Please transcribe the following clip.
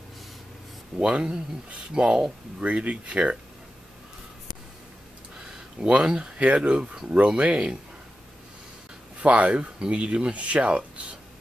1 small grated carrot, 1 head of romaine, 5 medium shallots.